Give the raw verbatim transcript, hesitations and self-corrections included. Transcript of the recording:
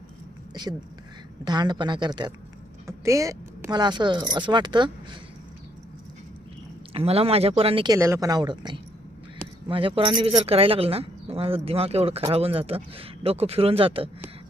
अशी धांडपणा करतात. ते मला असं असं वाटतं. मला माझ्या पोरांनी केलेलं पण आवडत नाही. माझ्या पोरांनी बी जर करायला लागलं ना, माझं दिमाग एवढं खराब होऊन जातं, डोकं फिरून जातं.